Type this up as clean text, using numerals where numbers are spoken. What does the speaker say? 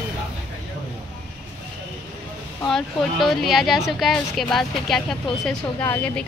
और फ़ोटो लिया जा चुका है। उसके बाद फिर क्या क्या प्रोसेस होगा आगे।